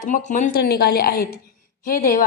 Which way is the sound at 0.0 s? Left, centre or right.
Left.